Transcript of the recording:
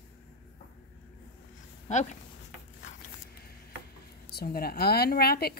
Okay. So I'm going to unwrap it.